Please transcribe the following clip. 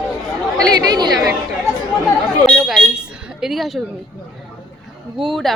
তাহলে এটাই নিলাম একটা। হ্যালো গাইস, এদিকে আসো তুমি। গুড।